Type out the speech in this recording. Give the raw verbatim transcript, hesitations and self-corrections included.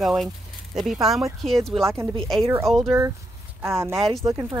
Going. They'd be fine with kids. We like them to be eight or older. Uh, Maddie's looking for